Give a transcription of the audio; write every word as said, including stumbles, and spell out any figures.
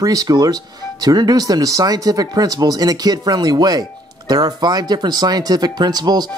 Preschoolers to introduce them to scientific principles in a kid-friendly way. There are five different scientific principles.